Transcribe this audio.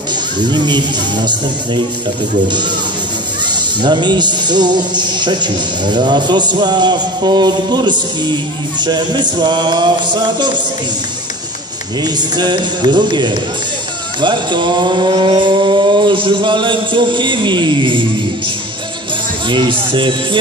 Limit następnej kategorii. Na miejscu trzecim Radosław Podgórski i Przemysław Sadowski. Miejsce drugie Bartosz Walentukiewicz. Miejsce